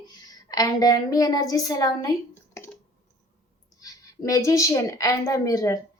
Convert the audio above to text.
And me energies ఎలా ఉన్నాయి? Magician and the mirror.